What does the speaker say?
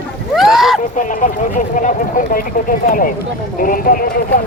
Number phone చేసుకున్నా చూసుకొని బయటికి వచ్చేసాలి. మీరు ఎంత లేట్ చేస్తే.